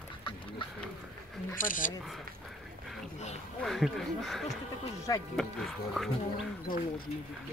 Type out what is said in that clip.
Не подавится. Ой, ну что ж ты такой жадный? Голодный.